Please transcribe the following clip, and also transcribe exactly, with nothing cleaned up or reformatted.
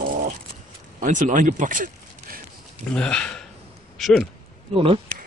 Oh, einzeln eingepackt. Ja. Schön. So, ne?